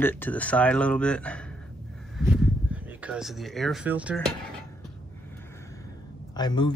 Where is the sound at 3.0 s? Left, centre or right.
Centre.